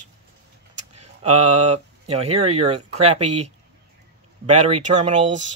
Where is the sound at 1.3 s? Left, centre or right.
Right.